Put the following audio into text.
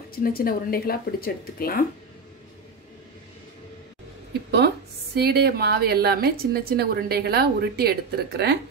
சின்ன சின்ன உருண்டைகளாக பிடிச்சி எடுத்துக்கலாம். இப்போ சீடை மாவு எல்லாமே சின்ன சின்ன உருண்டைகளாக உருட்டி எடுத்துருக்கிறேன்.